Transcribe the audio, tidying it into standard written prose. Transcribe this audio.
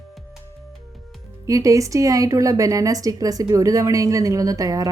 ഈ ടേസ്റ്റി ആയിട്ടുള്ള banana stick recipe ഒരു തവണയെങ്കിലും നിങ്ങളൊന്ന് തയ്യാറാക്കി.